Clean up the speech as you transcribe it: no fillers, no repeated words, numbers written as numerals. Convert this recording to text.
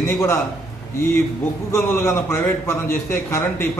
కూడా ఈ బొగ్గు గనులు కన్నా ప్రైవేట్ పరం చేస్తే కరెంటు.